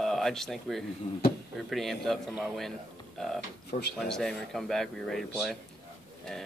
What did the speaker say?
I just think we were pretty amped up from our win First Wednesday, and we come back, we were ready to play.